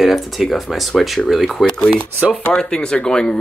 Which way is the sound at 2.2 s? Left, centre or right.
Right.